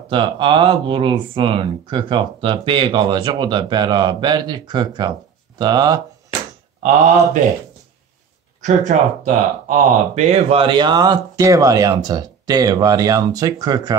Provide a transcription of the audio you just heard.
Altda A vurulsun kök altda B qalacaq. O da bərabərdir kök altda AB. Kök altda AB variant D variantı. D variantı kök.